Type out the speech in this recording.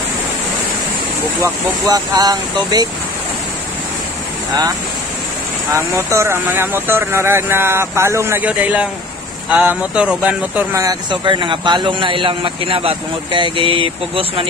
Bugwak-bugwak ang tubig. Ang motor, ang mga motor narag na palong na gyud ilang motor, uban motor mga ka-super, nga palong na ilang makina ba tungod kay gipugos man.